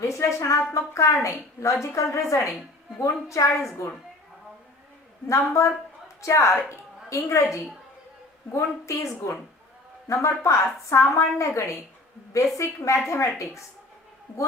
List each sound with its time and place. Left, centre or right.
0.0 s a woman's voice: left
5.3 s a woman's voice: left